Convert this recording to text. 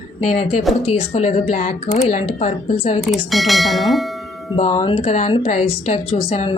నేనైతే ఎప్పుడు తీసుకోలేదు బ్లాక్, ఇలాంటి పర్పుల్స్ అవి తీసుకుంటుంటాను. బాగుంది కదా అని ప్రైస్ ట్యాగ్ చూసాను.